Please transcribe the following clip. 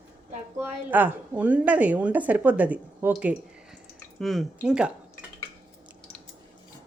తక్కువ ఆయిల్. ఉండదు, ఉంటే సరిపోద్ది అది. ఓకే. ఇంకా.